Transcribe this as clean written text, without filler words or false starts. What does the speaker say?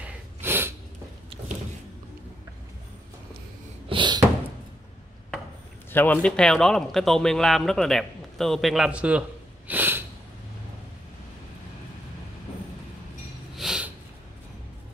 Sản phẩm tiếp theo đó là một cái tô men lam rất là đẹp, tô men lam xưa.